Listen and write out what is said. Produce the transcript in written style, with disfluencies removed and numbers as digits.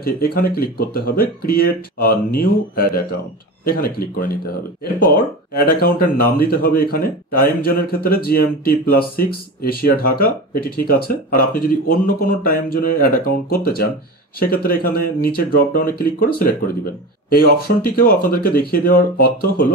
এখানে ক্লিক করতে হবে create a new ad account, এখানে ক্লিক করে নিতে হবে। এরপর অ্যাড অ্যাকাউন্টের নাম দিতে হবে। এখানে টাইম জোনের ক্ষেত্রে GMT+6 Asia Dhaka, এটি ঠিক আছে। আর আপনি যদি অন্য কোনো টাইম জোনে অ্যাড অ্যাকাউন্ট করতে চান সেক্ষেত্রে এখানে নিচে ড্রপ ডাউনে ক্লিক করে সিলেক্ট করে দিবেন। এই অপশনটিকেও আপনাদেরকে দেখিয়ে দেওয়ার অর্থ হলো